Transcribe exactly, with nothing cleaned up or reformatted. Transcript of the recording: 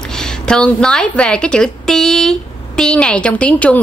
Thường nói về cái chữ ti, ti này trong tiếng Trung.